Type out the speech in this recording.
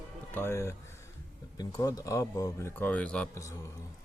Питає пін-код або обліковий запис Google.